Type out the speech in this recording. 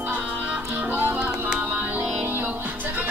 Mama lady, oh.